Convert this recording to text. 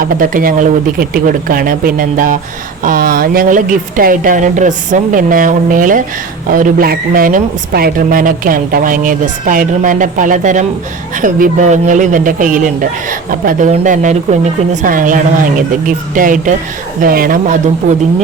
അപ്പോൾ അതൊക്കെ ഞങ്ങൾ ഊതി കെട്ടി കൊടുക്കുകയാണ്. പിന്നെന്താ, ഞങ്ങൾ ഗിഫ്റ്റായിട്ട് അവന് ഡ്രസ്സും പിന്നെ ഉണ്ണികൾ ഒരു ബ്ലാക്ക് മാനും സ്പൈഡർമാനൊക്കെയാണ് കേട്ടോ വാങ്ങിയത്. സ്പൈഡർമാന്റെ പലതരം വിഭവങ്ങൾ ഇവന്റെ കയ്യിലുണ്ട്. അപ്പോൾ അതുകൊണ്ട് തന്നെ ഒരു കുഞ്ഞു കുഞ്ഞു സാധനങ്ങളാണ് വാങ്ങിയത്. ഗിഫ്റ്റായിട്ട് വേണം, അതും പൊതിഞ്ഞ്.